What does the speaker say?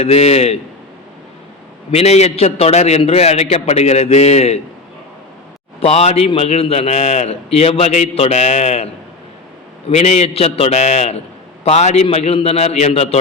வினையெச்சத் தொடர் என்று அழைக்கப்படுகிறது. பாடி மகிழ்ந்தனர் எவ்வகை தொடர்? வினையெச்சத் தொடர். பாடி மகிழ்ந்தனர் என்ற.